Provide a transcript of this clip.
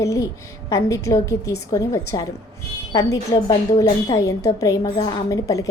వెళ్ళి పందిట్లోకి తీసుకొని వచ్చారు. పందిట్లో బంధువులంతా ఎంతో ప్రేమగా ఆమెను పలకరించారు.